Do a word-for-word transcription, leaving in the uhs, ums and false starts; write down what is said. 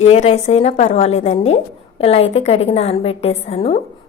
ఏ rice అయినా పర్వాలేదండి. ఇలా అయితే కడిగి నానబెట్టేసాను.